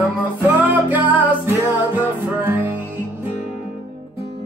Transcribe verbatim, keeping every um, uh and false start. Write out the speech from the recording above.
I'm focused in the frame.